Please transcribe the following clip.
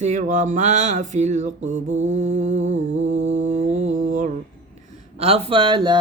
মা ফিল কুবুর আফালা।